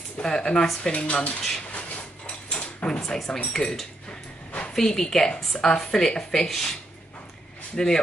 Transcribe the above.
A nice filling lunch. I wouldn't say something good. Phoebe gets a fillet of fish. Lillia